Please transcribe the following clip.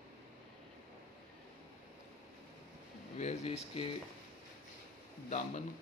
ये इसके दामन।